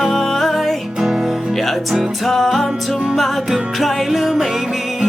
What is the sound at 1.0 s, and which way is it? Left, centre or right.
Music, centre.